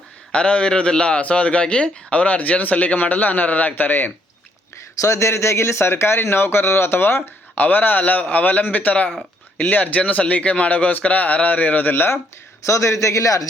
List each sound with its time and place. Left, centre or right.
0.3 s speech: left
4.9 s speech: left
5.9 s speech: left
7.5 s a man's voice: left
12.6 s a man's voice: left